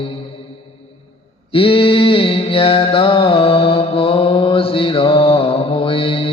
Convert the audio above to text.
ကြီးမြတ်သောကိုယ်ရှိတော်မူ၏။